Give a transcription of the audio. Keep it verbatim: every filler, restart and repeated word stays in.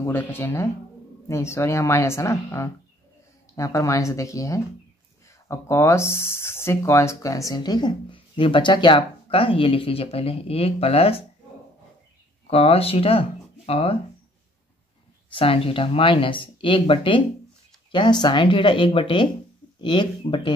गुणे का चिन्ह है, नहीं सॉरी यहाँ माइनस है ना, हाँ यहाँ पर माइनस देखिए है, और कॉस से कॉस कैंसिल, ठीक है। ये बचा क्या आपका, ये लिख लीजिए पहले, एक plus cos theta और sine theta minus एक बटे क्या है साइन थीटा, एक बटे एक बटे।